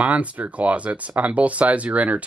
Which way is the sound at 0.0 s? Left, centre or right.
Right.